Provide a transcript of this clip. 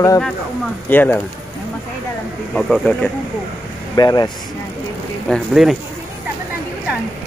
Dengar kat rumah. Iyalah. Nama saya dalam Okey. Beres. Beli ni. Tak pernah diulang.